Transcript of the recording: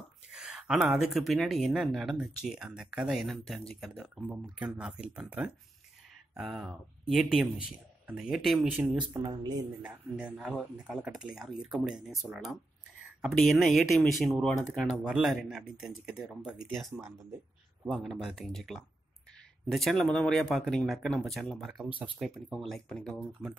ஆனால் அதுக்கு பின்னாடி என்ன நடந்துச்சு, அந்த கதை என்னன்னு தெரிஞ்சுக்கிறது ரொம்ப முக்கியம்னு நான் ஃபீல் பண்ணுறேன். ஏடிஎம் மிஷின், அந்த ATM machine use பண்ணாதவங்களே இந்த காலகட்டத்தில் யாரும் இருக்க முடியாதுன்னே சொல்லலாம். அப்படி என்ன ஏடிஎம் மிஷின் உருவானதுக்கான வரலாறு என்ன அப்படின்னு தெரிஞ்சுக்கிறது ரொம்ப வித்தியாசமாக இருந்தது. வாங்க நம்ம அதை தெரிஞ்சுக்கலாம். இந்த சேனலை முதல் முறையாக பார்க்குறீங்கனாக்கா நம்ம சேனலை மறக்காமல் சப்ஸ்கிரைப் பண்ணிக்கோங்க, லைக் பண்ணிக்கோங்க, கமெண்ட்.